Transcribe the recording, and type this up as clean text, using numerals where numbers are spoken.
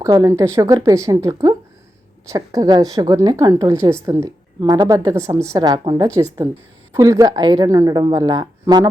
కావాలంటే షుగర్ పేషెంట్లకు చక్కగా షుగర్ని కంట్రోల్ చేస్తుంది. మలబద్ధక సమస్య రాకుండా చేస్తుంది. ఫుల్గా ఐరన్ ఉండడం వల్ల మన.